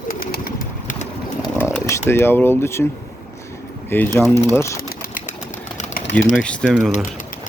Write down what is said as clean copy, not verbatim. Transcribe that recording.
Ama işte yavru olduğu için heyecanlılar. Girmek istemiyorlar.